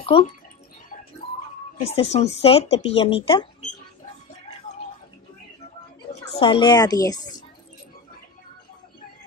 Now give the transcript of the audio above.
Este es un set de pijamita. Sale a 10.